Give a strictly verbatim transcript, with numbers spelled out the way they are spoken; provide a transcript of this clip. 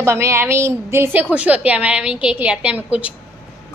हमें एवं दिल से खुशी होती है, हमें एवं केक ले आते हैं, हमें कुछ।